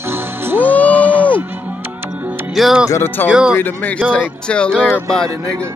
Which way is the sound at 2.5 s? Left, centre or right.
Centre.